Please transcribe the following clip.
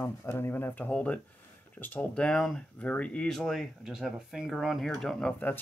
I don't even have to hold it. Just hold down very easily. I just have a finger on here. Don't know if that's